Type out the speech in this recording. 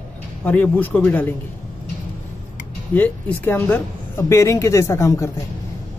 और ये बुश को भी डालेंगे। ये इसके अंदर बेरिंग के जैसा काम करता है।